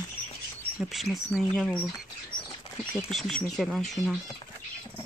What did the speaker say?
Yapışmasına engel olur. Çok yapışmış mesela şuna.